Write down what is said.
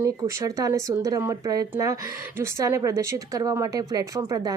કુશળતા અને સુંદર રમત પ્રયત્નના જુસ્સાને પ્રદર્શિત કરવા માટે પ્લેટફોર્મ પ્રદાન.